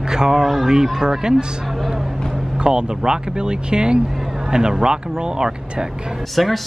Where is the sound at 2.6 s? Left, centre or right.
Right.